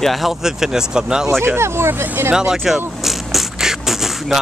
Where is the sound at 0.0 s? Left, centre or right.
Centre.